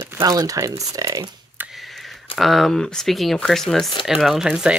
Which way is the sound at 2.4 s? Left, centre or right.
Centre.